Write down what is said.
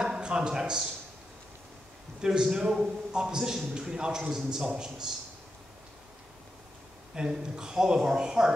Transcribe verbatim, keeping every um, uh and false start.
Context, there's no opposition between altruism and selfishness. And the call of our heart.